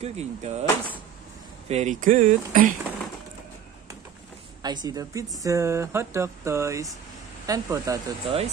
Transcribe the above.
Cooking toys. Very good. I see the pizza, hot dog toys, and potato toys.